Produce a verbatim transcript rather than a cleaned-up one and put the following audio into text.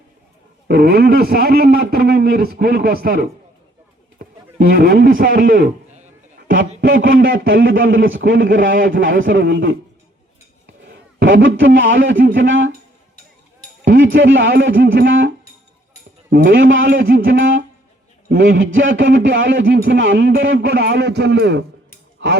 రెండు సార్లు మాత్రమే మీరు స్కూల్కి వస్తారు. ఈ రెండు సార్లు తప్పకుండా తల్లిదండ్రులు స్కూల్కి రావాల్సిన అవసరం ఉంది. ప్రభుత్వం ఆలోచించినా, టీచర్లు ఆలోచించినా, మేము ఆలోచించినా, మీ విద్యా కమిటీ ఆలోచించిన, అందరం కూడా ఆలోచనలు. ఆ.